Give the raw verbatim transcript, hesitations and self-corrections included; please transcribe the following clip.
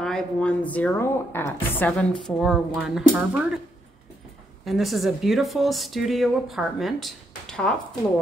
Five one zero at seven four one Harvard. And this is a beautiful studio apartment, top floor.